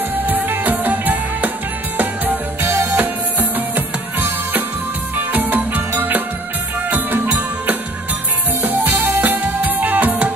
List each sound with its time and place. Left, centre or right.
0.1 s music: right